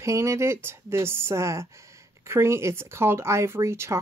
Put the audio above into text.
Painted it this cream. It's called Ivory.